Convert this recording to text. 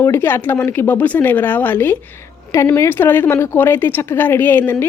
ఉడికి అట్లా మనకి బబుల్స్ అనేవి రావాలి. 10 మినిట్స్ తర్వాత అయితే మనకి కూర అయితే చక్కగా రెడీ అయిందండి.